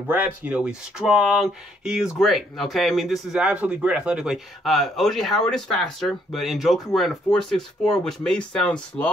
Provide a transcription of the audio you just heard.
Reps, you know, he's strong. He is great, okay? I mean, this is absolutely great athletically. O.J. Howard is faster, but Njoku ran a 4.64, which may sound slow.